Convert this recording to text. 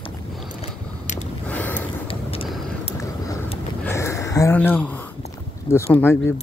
I don't know. This one might be.